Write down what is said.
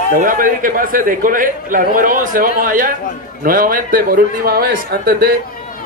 Le voy a pedir que pase de colegio la número 11. Vamos allá. Nuevamente por última vez antes de.